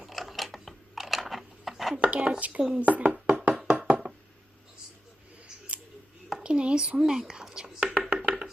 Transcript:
Hadi gel çıkalım bize. Yine en son ben kalacağım.